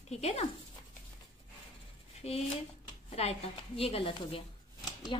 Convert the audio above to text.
ठीक है ना। फिर रायता, ये गलत हो गया।